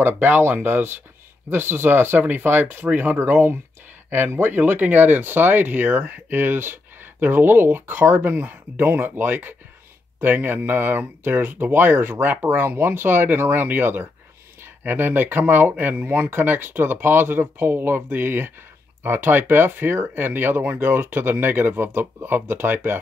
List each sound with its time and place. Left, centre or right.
0.0 s speech: right